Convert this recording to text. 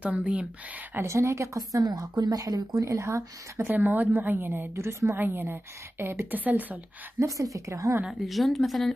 تنظيم، علشان هيك قسموها، كل مرحلة بيكون لها مثلا مواد معينة، دروس معينة، بالتسلسل. نفس الفكرة هون الجند مثلا.